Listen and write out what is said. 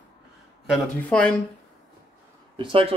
Relativ fein. Ich zeige es